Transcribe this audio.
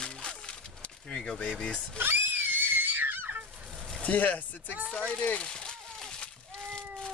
Here you go, babies. Yes, it's exciting.